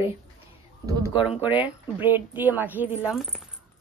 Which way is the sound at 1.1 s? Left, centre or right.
Left.